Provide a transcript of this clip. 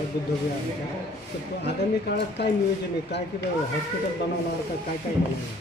बुद्ध विहाराच्या. तर आगामी काळात काय नियोजन आहे? काय तिथं हॉस्पिटल बनवणार का, काय काय बनवणार?